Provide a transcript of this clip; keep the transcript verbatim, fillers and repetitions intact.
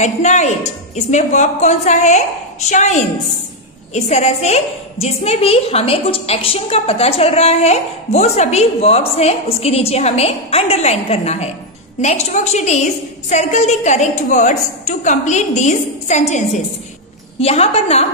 At night. इसमें verb कौन सा है? शाइन्स। इस तरह से जिसमें भी हमें कुछ एक्शन का पता चल रहा है वो सभी वर्ब्स हैं, उसके नीचे हमें अंडरलाइन करना है। Next worksheet is circle the correct words to complete these sentences. यहाँ पर ना।